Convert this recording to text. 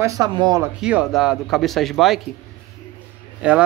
Essa mola aqui, ó, do Cabeças Bike, ela